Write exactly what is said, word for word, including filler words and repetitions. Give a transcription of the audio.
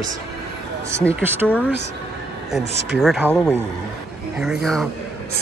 Sneaker stores and Spirit Halloween. Here we go.